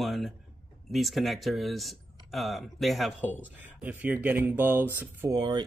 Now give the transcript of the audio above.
One, these connectors, they have holes. If you're getting bulbs for